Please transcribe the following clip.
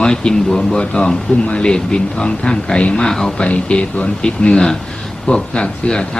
กินบัวบ่ต้อง ภุมมาเลศบินท่องทางไกลมาเอาไปเกสรติดเนื้อ พวกซากเชื้อท